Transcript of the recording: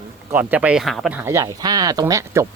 ก่อนจะไปหาปัญหาใหญ่ถ้าตรงเนี้ยจบ